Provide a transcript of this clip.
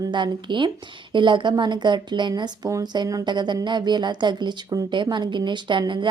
దానికి ఇలాగ మన గట్లైనా స్పూన్స్ అయినా ఉంటాయి కదండి, అవి ఇలా తగిలించుకుంటే మన గిన్నె స్టాండ్ అనేది.